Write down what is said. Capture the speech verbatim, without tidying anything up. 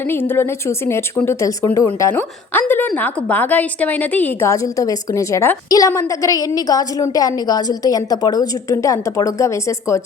ఇందులోనే చూసి నేర్చుకుంటూ తెలుసుకుంటూ ఉంటాను. అందులో నాకు బాగా ఇష్టమైనది ఈ గాజులతో వేసుకునే జడ. ఇలా మన దగ్గర ఎన్ని గాజులు ఉంటే అన్ని గాజులతో ఎంత పొడవు జుట్టు ఉంటే అంత పొడుగ్గా వేసేసుకోవచ్చు.